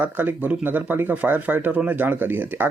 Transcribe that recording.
તાત્કાલિક ભરૂચ નગરપાલિકા ફાયર ફાઇટરોને જાણ કરી હતી. આ.